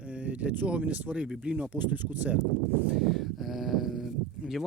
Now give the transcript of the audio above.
Для цього він і створив біблійну апостольську церкву.